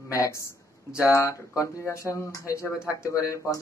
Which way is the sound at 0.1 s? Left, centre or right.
Left.